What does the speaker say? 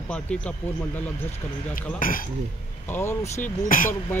Party का पूर्व मंडल अध्यक्ष करंजा कला, और उसी बूथ पर मैं।